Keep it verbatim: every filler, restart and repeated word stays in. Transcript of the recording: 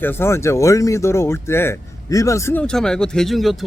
그래서 이제 월미도로 올 때 일반 승용차 말고 대중교통.